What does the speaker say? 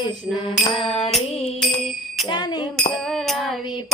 कृष्ण हरी, त्याने करावी.